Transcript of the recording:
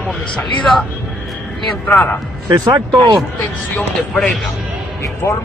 Ni salida ni entrada. Exacto. La intención de frena. Informe.